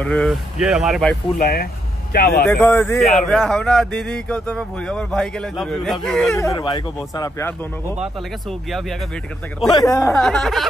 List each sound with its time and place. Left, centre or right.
0.0 s speech: centre
1.4 s speech: left
2.4 s speech: centre
6.3 s speech: centre
8.0 s speech: centre
9.7 s speech: centre
10.1 s speech: centre